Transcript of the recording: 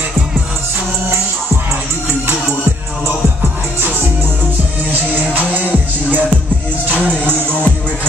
Now you can Google, download the iTunes. See what I'm saying? She ain't playing, she got them heads turning. You gon' hear it.